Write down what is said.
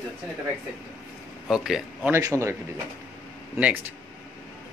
যাচ্ছেন, এটা ব্যাক সাইডটা। ওকে, অনেক সুন্দর একটা ডিজাইন। নেক্সট।